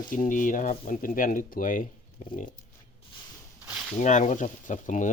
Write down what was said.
กินดีนะครับ มันเป็นแว่นหรือสวยแบบนี้ งานก็จะเสมอ